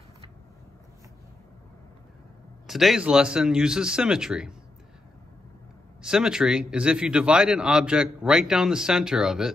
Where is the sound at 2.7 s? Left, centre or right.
Centre.